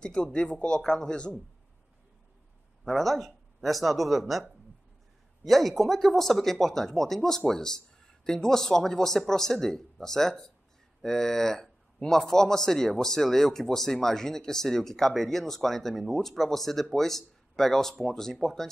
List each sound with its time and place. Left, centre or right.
0.0 s speech: centre
2.8 s speech: centre